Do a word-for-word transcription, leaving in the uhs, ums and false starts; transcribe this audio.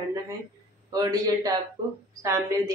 करना है और रिजल्ट आपको सामने।